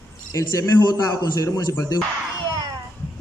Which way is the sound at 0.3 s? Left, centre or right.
Left.